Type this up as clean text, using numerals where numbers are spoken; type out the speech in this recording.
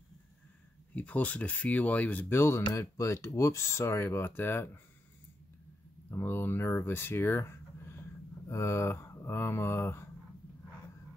He posted a few while he was building it, but whoops, sorry about that. I'm a little nervous here. I'm a